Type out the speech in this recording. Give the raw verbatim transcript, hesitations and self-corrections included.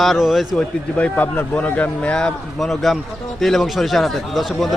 রয়েছে ঐতিহ্যবাহী পাবনার বনগ্রাম মেয়া বনগ্রাম তেল এবং সরিষার হাটে। তো দর্শক বন্ধুরা।